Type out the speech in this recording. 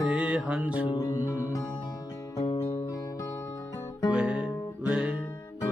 내 한숨 왜, 왜,